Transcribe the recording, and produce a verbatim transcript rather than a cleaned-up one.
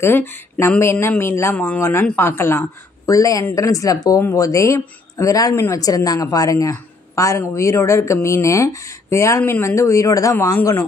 நம்ம என்ன மீன்லாம் வாங்கணும்னு பார்க்கலாம். உள்ளே என்ட்ரன்ஸில் போகும்போதே விரால் மீன் வச்சுருந்தாங்க பாருங்கள். பாருங்கள், உயிரோடு இருக்க மீன். விரால் மீன் வந்து உயிரோடு தான் வாங்கணும்.